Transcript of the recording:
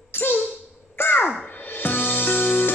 3, go!